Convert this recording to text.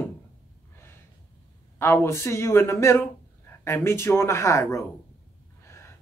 I will see you in the middle and meet you on the high road.